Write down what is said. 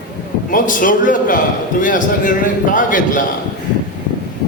मग सोडलं का? तुम्ही असा निर्णय का घेतला?